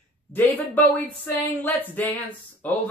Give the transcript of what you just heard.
David Bowie sang Let's Dance over.